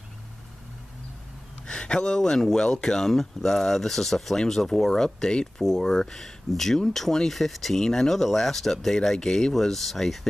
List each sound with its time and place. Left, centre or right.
1.7 s speech: left